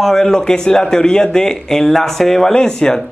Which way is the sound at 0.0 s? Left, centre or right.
Centre.